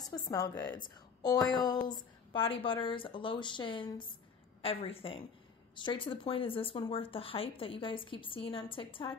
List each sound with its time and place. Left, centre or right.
0.1 s a woman's voice: centre